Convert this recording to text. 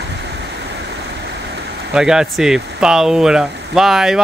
Ragazzi, paura. Vai, vai.